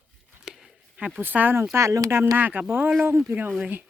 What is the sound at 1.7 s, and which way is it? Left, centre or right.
Speech, right.